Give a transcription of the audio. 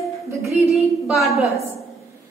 The Greedy Barbers.